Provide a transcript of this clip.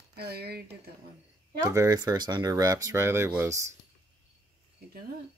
Riley, you already did that one. Nope. The very first Under Wraps, Riley, was... You did it?